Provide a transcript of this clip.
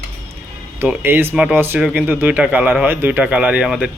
তো এই স্মার্ট ওয়াচটিরও কিন্তু দুইটা কালার হয়, দুইটা কালারই আমাদের।